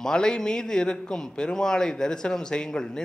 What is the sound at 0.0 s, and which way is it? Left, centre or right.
Speech, centre.